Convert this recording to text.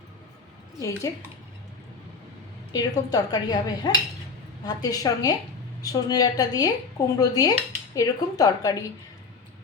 এই যে এরকম তরকারি হবে, হ্যাঁ, ভাতের সঙ্গে সজনে ডাঁটা দিয়ে কুমড়ো দিয়ে এরকম তরকারি।